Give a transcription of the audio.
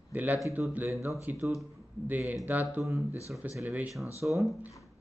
The latitude, the longitude, the datum, the surface elevation, and so on.